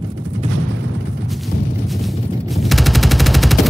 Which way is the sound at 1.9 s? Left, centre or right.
Centre.